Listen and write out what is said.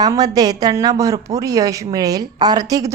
त्यामध्ये त्यांना भरपूर यश मिळेल. आर्थिक.